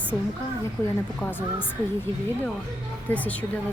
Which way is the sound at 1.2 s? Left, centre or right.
Centre.